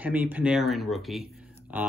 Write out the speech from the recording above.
Artemi Panarin rookie.